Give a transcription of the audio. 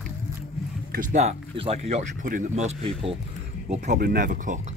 Because that is like a Yorkshire pudding that most people will probably never cook.